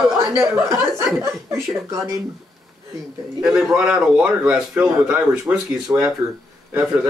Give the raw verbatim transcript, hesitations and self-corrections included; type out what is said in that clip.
I know. I said, you should have gone in being very. And they brought out a water glass filled with Irish whiskey. So after after that.